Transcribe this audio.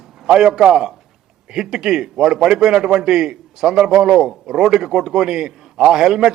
ఆ యొక్క హిట్కి వాడు పడిపోయినటువంటి సందర్భంలో రోడ్డుకి కొట్టుకొని ఆ హెల్మెట్.